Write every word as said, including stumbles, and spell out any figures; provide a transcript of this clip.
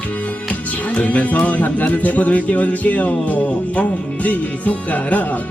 울면서 잠자는 세포들 깨워줄게요. 엄지 손가락.